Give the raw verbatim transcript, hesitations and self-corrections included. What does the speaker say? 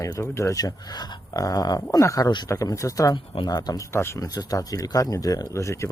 Зовуть, до речі. А, вона хороша така медсестра, вона там старша медсестра в цій лікарні, де лежить.